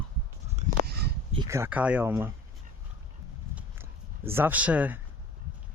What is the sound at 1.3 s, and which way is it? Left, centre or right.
Speech, centre.